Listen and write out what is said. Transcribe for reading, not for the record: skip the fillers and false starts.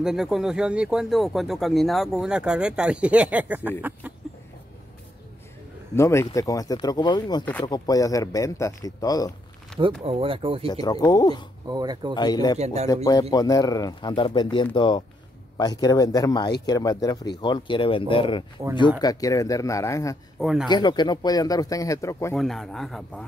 Me conoció a mí cuando caminaba con una carreta vieja. Sí. No, me dijiste, con este troco, mami, con este troco puede hacer ventas y todo. Ahora que vos sí Este troco, ahora que vos ahí usted puede poner, andar vendiendo, si quiere vender maíz, quiere vender frijol, quiere vender yuca, quiere vender naranja. ¿Qué es lo que no puede andar usted en ese troco? O naranja, pa.